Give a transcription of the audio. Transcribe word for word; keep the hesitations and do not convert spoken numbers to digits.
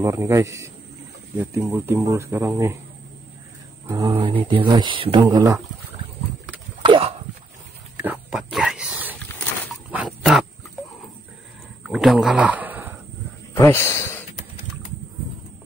Keluar nih guys, dia timbul-timbul sekarang nih. Nah, ini dia guys, udang galah. Ya, dapat guys, mantap, udang galah fresh.